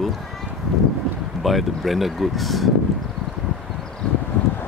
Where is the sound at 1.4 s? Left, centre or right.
Centre.